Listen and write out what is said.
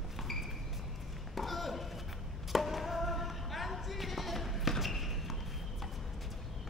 Anjir.